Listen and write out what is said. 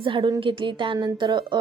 झाडून घेतली. त्यानंतर.